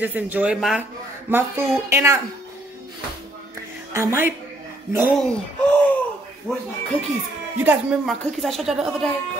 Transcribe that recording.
Just enjoy my food. And I might, no. Where's my cookies? You guys remember my cookies I showed y'all the other day?